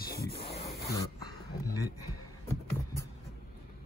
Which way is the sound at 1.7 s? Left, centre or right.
Right.